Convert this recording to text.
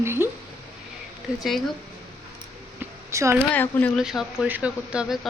নেই। তো যাই হোক, চলো এখন এগুলো সব পরিষ্কার করতে হবে।